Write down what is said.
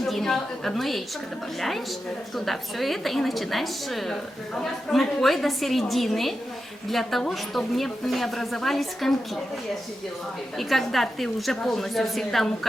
Одно яичко добавляешь туда все это и начинаешь мукой до середины, для того, чтобы не образовались комки. И когда ты уже полностью всегда мука.